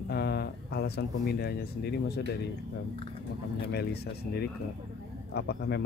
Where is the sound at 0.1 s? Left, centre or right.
Left.